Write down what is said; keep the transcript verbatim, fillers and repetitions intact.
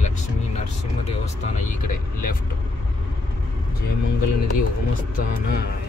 ಲಕ್ಷ್ಮೀ ನರಸಿಂಹ ದೇವಸ್ಥಾನ ಈ ಕಡೆ ಲೆಫ್ಟ್. ಜಯಮಂಗಲ ನದಿ ಉಗಮಸ್ಥಾನ.